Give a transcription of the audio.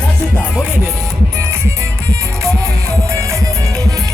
Ta czy ta, bo nie wiem.